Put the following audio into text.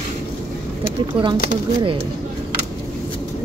Tapi kurang seger ya.